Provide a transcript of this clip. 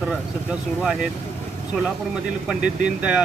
सध्या सुरू आहेत. सोलापूरमधील पंडित दीनदयाळ.